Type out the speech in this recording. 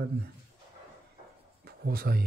그 사이에.